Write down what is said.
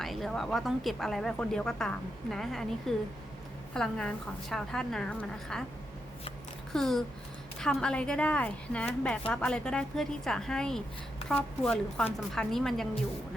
หรือว่าต้องเก็บอะไรไว้คนเดียวก็ตามนะ อันนี้คือ พลังงานของชาวธาตุน้ำนะคะ คือทำอะไรก็ได้นะ แบกรับอะไรก็ได้เพื่อที่จะให้ครอบครัวหรือความสัมพันธ์นี้มันยังอยู่